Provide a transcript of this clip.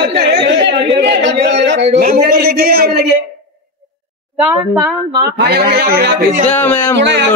Ma'am ऊपर देखिए। Vidya ma'am.